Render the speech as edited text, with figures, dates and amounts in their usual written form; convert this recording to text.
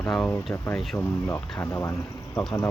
เราจะไปชมดอกทานตะวัน ดอกทานตะ